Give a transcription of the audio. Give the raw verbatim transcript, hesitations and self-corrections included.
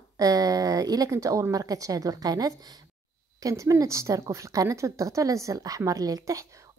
آه الا كنتوا أول مرة كتشاهدوا القناة كنتمنى تشتركوا في القناة وتضغطوا على الزر الأحمر اللي لتحت.